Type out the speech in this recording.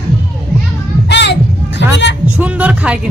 সুন্দর খায়।